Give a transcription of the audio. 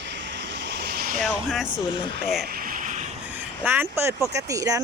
L 5018ร้านเปิดปกติแล้ว